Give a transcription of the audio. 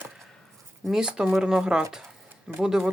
Місто Мирноград. Буде в